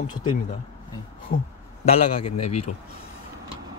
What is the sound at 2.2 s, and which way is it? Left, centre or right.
Speech, left.